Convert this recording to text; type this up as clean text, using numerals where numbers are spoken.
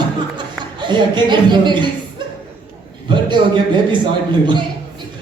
ஐயா, cake. Birthday okay, babies avoid பண்ணிருக்கலாம்.